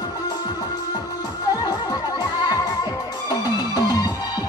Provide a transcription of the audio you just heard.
तोर हमारा प्यार के।